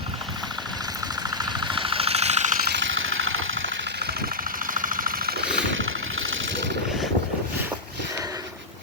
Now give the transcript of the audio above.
(no speech)